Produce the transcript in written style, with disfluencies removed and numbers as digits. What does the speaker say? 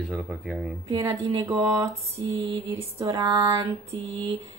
Isola praticamente. Piena di negozi, di ristoranti.